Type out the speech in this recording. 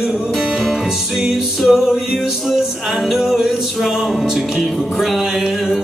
It seems so useless, I know it's wrong to keep a crying.